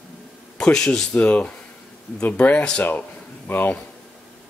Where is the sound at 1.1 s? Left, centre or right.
Left.